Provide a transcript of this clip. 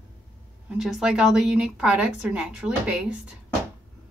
And just like all the Younique products, are naturally based.